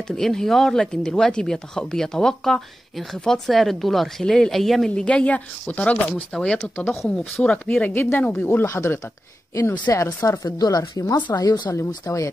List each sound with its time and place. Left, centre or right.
0.1 s speech: centre
7.8 s speech: left
8.5 s speech: left
10.4 s speech: left
12.1 s speech: left